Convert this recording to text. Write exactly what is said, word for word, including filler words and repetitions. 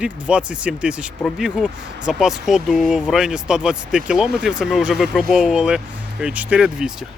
Рік, двадцять сім тисяч пробігу, запас ходу в районі ста двадцяти кілометрів, це ми вже випробовували, чотири тисячі двісті.